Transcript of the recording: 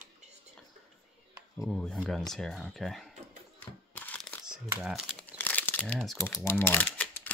Ooh, Young Guns here. Okay. See that. Yeah, let's go for one more.